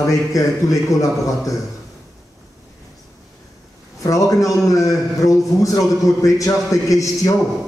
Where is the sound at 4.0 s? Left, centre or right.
Left.